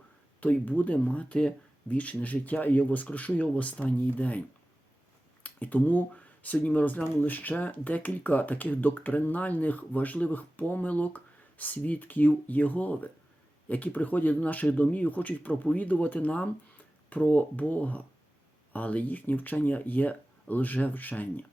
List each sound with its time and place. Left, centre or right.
0.3 s speech: left